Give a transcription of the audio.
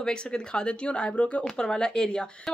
Wax करके दिखा देती हूँ और आईब्रो के ऊपर वाला एरिया।